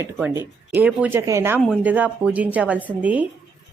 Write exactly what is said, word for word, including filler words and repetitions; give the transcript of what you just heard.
పెట్టుకోండి. ఏ పూజకైనా ముందుగా పూజించవలసింది.